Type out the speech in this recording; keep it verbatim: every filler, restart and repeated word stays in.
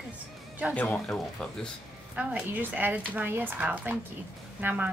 Johnson. It won't. It won't focus. Oh, wait, you just added to my yes pile. Thank you. Now mine.